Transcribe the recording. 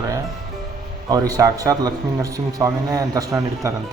ಅವ್ರಿಗೆ ಸಾಕ್ಷಾತ್ ಲಕ್ಷ್ಮೀ ನರಸಿಂಹ ಸ್ವಾಮಿನೇ ದರ್ಶನ ನೀಡ್ತಾರಂತೆ.